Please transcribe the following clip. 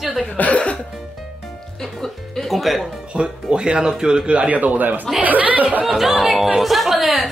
だけど。今回お部屋の協力ありがとうございます。ねえ、何もう超びっくりした。なんかね。